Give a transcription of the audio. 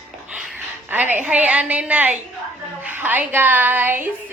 Anay, hi, anay, nay. Hi, guys.